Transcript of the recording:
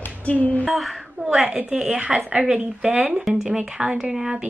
Oh, what a day it has already been. I'm do my calendar now.